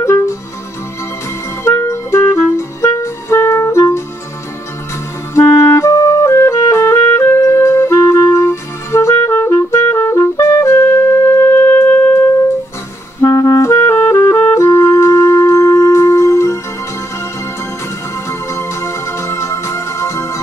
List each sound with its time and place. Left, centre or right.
0.0 s music: left
1.6 s music: left
5.3 s clarinet: left
5.9 s music: left
11.6 s shofar: left
13.2 s clarinet: left
13.7 s clarinet: left
14.5 s music: left
18.5 s music: left